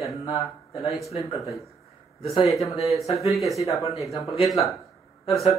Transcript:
त्यांना त्याला एक्सप्लेन करता येईल. जसं याच्यामध्ये सल्फ्युरिक ॲसिड आपण एक्झाम्पल घेतला तर.